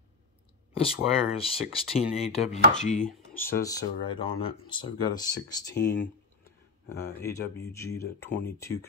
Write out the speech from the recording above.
This wire is 16 AWG, says so right on it. So I've got a 16 AWG to 22